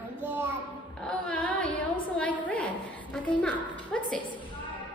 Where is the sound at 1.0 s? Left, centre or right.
Centre.